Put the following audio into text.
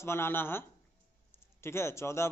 बनाना है, ठीक है। 14।